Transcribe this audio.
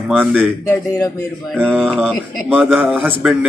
مهمان دی. دا ډیره مهرباني. ما د هسبند.